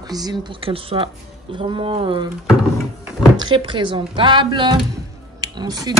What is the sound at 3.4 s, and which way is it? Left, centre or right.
Speech, centre.